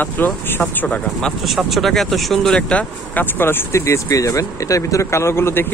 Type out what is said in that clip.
মাত্র 700 টাকা, মাত্র 700 টাকা এত সুন্দর একটা কাজ করা সুতির ড্রেস পেয়ে যাবেন। এটার ভিতরে কালারগুলো দেখি।